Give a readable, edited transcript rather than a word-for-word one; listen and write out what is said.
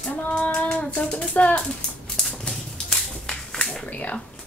Come on, let's open this up. There we go.